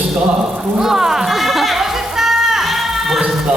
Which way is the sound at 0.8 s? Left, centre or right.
Centre.